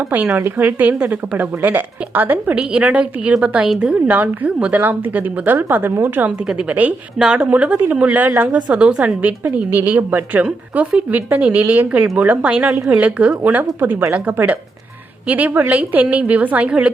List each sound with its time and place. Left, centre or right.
0.3 s a woman's voice: right
2.6 s a woman's voice: centre
6.5 s a woman's voice: centre
7.2 s a woman's voice: centre
7.5 s a woman's voice: right
15.3 s a woman's voice: right